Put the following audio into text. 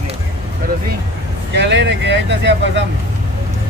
Pero sí, qué alegre que ahí está ya pasamos.